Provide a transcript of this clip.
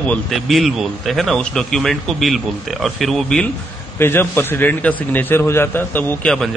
बोलते हैं? बिल बोलते हैं ना, उस डॉक्यूमेंट को बिल बोलते हैं। और फिर वो बिल पे जब प्रेसिडेंट का सिग्नेचर हो जाता है तब वो क्या बन